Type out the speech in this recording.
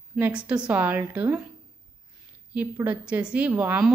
Next salt, ఇప్పుడు వచ్చేసి వాము.